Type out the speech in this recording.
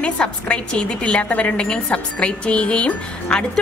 subscribe ചെയ്തിട്ടില്ലാത്തവരുണ്ടെങ്കിൽ subscribe ചെയ്യുകയും അടുത്തുള്ള